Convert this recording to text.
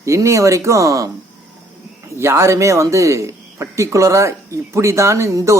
இன்னைய வரைக்கும் யாருமே வந்து பர்டிகுலராக இப்படிதான் இந்த